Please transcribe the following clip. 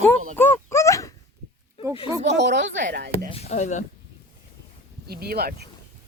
Kok kok. Kok Bu horoz herhalde. Aynen. İbiği var çünkü.